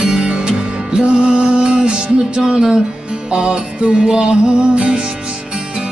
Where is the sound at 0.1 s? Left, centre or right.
Right.